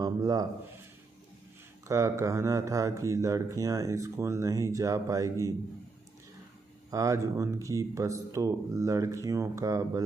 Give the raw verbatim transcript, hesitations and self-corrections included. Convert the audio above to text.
मामला का कहना था कि लड़कियां स्कूल नहीं जा पाएगी। आज उनकी पश्तो लड़कियों का।